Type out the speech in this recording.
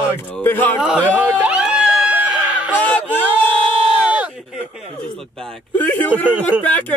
They hugged. They hugged. He just looked back. He literally looked back.